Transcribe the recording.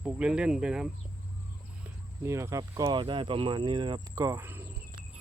ปลูกเล่นๆไปนะครับ นี่แหละครับก็ได้ประมาณนี้นะครับก็